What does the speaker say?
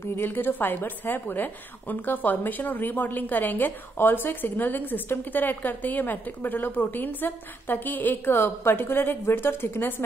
PDL के जो fibres हैं पूरे, उनका फॉर्मेशन और रीमॉडलिंग करेंगे। ऑल्सो एक सिग्नलिंग सिस्टम की तरह ऐड करते हैं मैट्रिक्स मेटालोप्रोटीन्स, ताकि एक पर्टिकुलर एक विड्थ और थिकनेस।